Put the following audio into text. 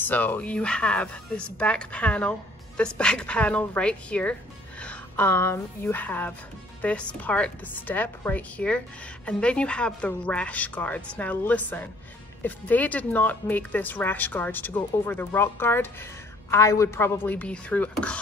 So you have this back panel right here. You have this part, the step right here, and then you have the Rashguards. Now listen, if they did not make this rash guard to go over the rock guard, I would probably be through a